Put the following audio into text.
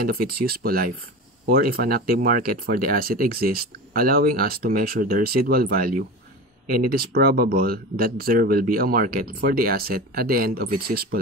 Of its useful life, or if an active market for the asset exists, allowing us to measure the residual value, and it is probable that there will be a market for the asset at the end of its useful